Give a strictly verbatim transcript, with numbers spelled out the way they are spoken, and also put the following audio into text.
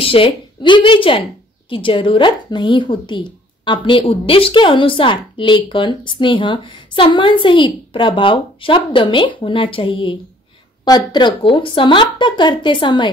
विषय विवेचन की जरूरत नहीं होती। अपने उद्देश्य के अनुसार लेखन स्नेह सम्मान सहित प्रभाव शब्द में होना चाहिए। पत्र को समाप्त करते समय।